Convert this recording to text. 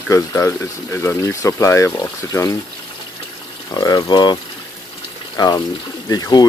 Because that is a new supply of oxygen. However, the